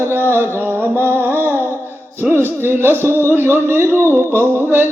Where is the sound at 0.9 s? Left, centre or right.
Right.